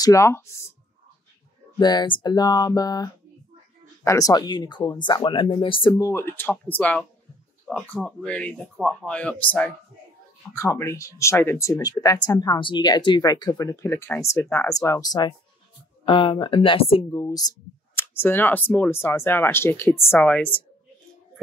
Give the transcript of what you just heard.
Sloth. There's a llama. That looks like unicorns, that one. And then there's some more at the top as well. But I can't really, they're quite high up, so I can't really show them too much. But they're £10 and you get a duvet cover and a pillowcase with that as well. So, and they're singles. So they're not a smaller size, they are actually a kid's size.